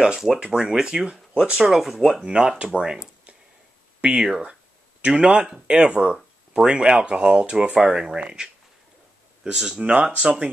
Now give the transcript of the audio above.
What to bring with you. Let's start off with what not to bring. Beer. Do not ever bring alcohol to a firing range. This is not something